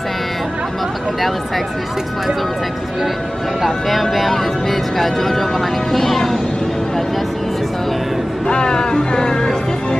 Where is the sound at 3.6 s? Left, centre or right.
Centre.